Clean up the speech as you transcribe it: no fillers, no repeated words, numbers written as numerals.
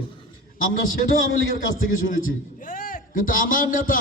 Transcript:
আমরা সেটাও আওয়ামী লীগের কাছ থেকে শুনেছি। কিন্তু আমার নেতা।